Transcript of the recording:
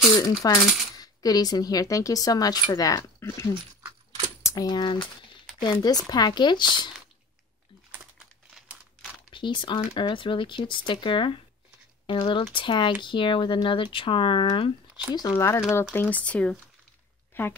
Cute and fun goodies in here. Thank you so much for that. And then this package, Peace on Earth, really cute sticker. And a little tag here with another charm. She used a lot of little things to pack.